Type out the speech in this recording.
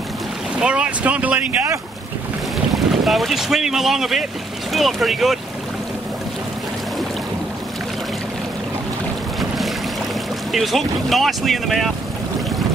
All right, it's time to let him go. So we'll just swim him along a bit. He's feeling pretty good. He was hooked nicely in the mouth.